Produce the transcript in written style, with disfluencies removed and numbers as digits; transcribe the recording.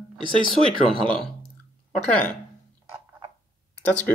You say Suicune hello. Okay. That's good.